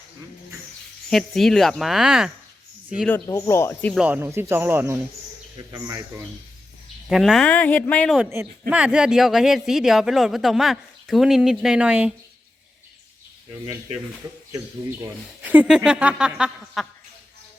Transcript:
เฮ็ดสีเหลือบมา สีรถหกล้อ10ล้อหนู12ล้อหนูนี่ จะทำไมก่อน กันละเฮ็ดไม่โหลดเฮ็ดมาเทื่อเดียวก็เฮ็ดสีเดียวไปโหลดบ่ต้องมาถูนิดๆหน่อย เดี๋ยวเงินเต็มถุงก่อน ๆ